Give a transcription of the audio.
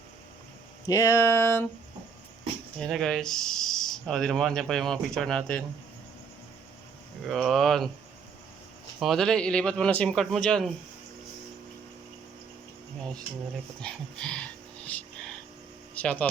Yan. Yan na guys. O, di naman, dyan pa yung mga picture natin. Yun. O, dali, ilipat mo na SIM card mo dyan. Guys, nilipat na. Shout out.